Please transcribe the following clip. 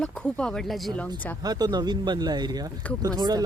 खूप आवडला जिलॉंगचा. हा, तो नवीन बनला एरिया. तो खूप मस्त. थोडा.